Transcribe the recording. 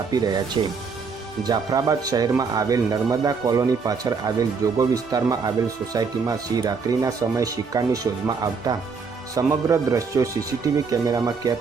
આપી રહ્યા છે. જાફરાબાદ શહેરમાં આવેલ નર્મદા કોલોની પાછળ આવેલ જોગો વિસ્તારમાં આવેલ સોસાયટીમાં સિંહ રાત્રિના સમયે શિકારની શોધમાં આવતા સમગ્ર દ્રશ્યો સીસીટીવી કેમેરામાં કેદ.